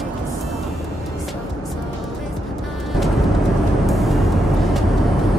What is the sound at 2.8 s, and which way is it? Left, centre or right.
Music, centre.